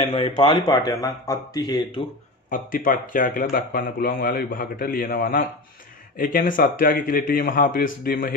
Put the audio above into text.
ඔය පාලි පාඨය නම් අත්ති හේතු අත්ති පච්චයා කියලා දක්වන්න පුළුවන් ඔයාලා විභාගයට ලියනවා නම්. ඒ කියන්නේ සත්වයාගේ කිලිටි වීම හා පිරිසිදු වීම.